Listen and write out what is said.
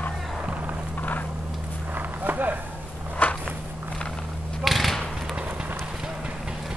Okay.